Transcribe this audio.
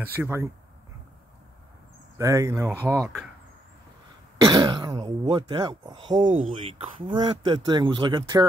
Let's see if I can. That ain't no hawk. I don't know what that. Holy crap, that thing was like a